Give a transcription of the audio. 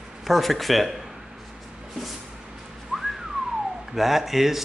Perfect fit. That is